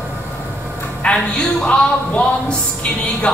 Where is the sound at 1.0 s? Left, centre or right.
Centre.